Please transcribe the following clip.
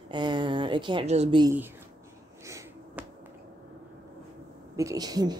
And it can't just be. Because